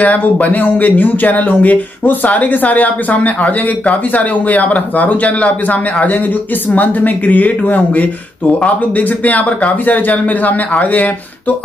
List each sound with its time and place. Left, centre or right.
0.0 s speech: left